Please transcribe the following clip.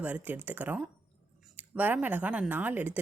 வறுத்து எடுத்துக்கிறோம். வரமிளகாய் நான் 4 எடுத்து.